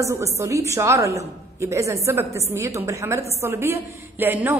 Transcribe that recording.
الصليب شعارا لهم. يبقى إذا سبب تسميتهم بالحملات الصليبية لأنهم.